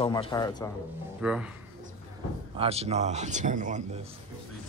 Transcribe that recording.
So much character, bro. Actually, no, I don't want this.